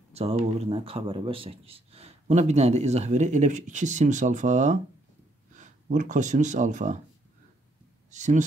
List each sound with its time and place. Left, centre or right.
0.1 s a man's voice: right
8.1 s speech: right